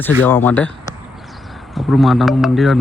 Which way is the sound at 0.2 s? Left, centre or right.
Centre.